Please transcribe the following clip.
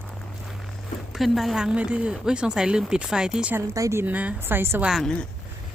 เพื่อนบ้านล้างไม่ดื้ออุ้ยสงสัยลืมปิดไฟที่ชั้นใต้ดินนะ ไฟสว่างนะ